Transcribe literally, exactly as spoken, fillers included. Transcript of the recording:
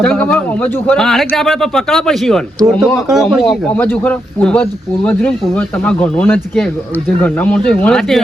ખબર ઓમાં જુ ખરો. મારે તો આપણે પકડવા પડશે ઈવન. ચોર તો પકડવા પડશે કે. ઓમાં જુ ખરો, પૂર્વજ પૂર્વજ રહ્યું ને, પૂર્વજ તમારા ઘરનો જ કે જે ઘરના માણસો એવો જ હા તે.